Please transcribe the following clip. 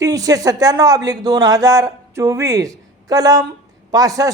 397/2024, कलम 65.